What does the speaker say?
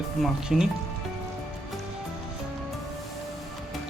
মাখিয়ে নিই।